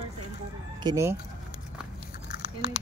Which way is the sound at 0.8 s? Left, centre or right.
Centre.